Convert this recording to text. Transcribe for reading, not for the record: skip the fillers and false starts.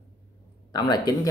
Tổng là 9.